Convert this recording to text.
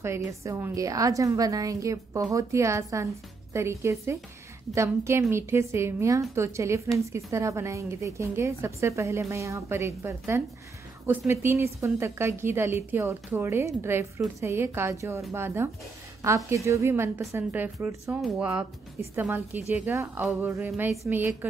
खैरियत से होंगे। आज हम बनाएंगे बहुत ही आसान तरीके से दम के मीठे सेवियाँ। तो चलिए फ्रेंड्स, किस तरह बनाएंगे देखेंगे। सबसे पहले मैं यहाँ पर एक बर्तन, उसमें 3 स्पून तक का घी डाली थी और थोड़े ड्राई फ्रूट्स है ये काजू और बादाम। आपके जो भी मनपसंद ड्राई फ्रूट्स हों वो आप इस्तेमाल कीजिएगा। और मैं इसमें 1